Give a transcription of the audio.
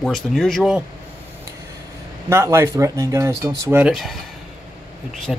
Worse than usual. Not life-threatening, guys. Don't sweat it. You just had